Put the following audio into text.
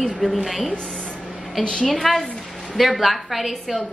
Is really nice. And Shein has their Black Friday sale.